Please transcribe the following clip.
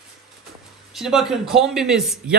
Şimdi bakın kombimiz.